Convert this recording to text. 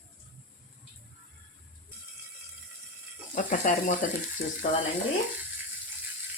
ఒక్కసారి మూత తీసి చూసుకోవాలండి.